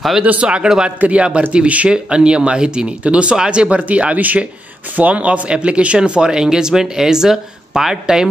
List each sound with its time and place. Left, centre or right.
0.2 s speech: right
1.0 s speech: right
1.5 s speech: right; by 8.3 s centre